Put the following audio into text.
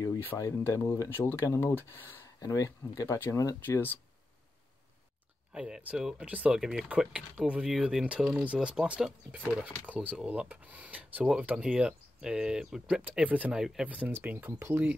You a wee firing demo of it in shoulder cannon mode. Anyway, I'll get back to you in a minute. Cheers. Hi there, so I just thought I'd give you a quick overview of the internals of this blaster before I close it all up. So what we've done here, we've ripped everything out, everything's been completely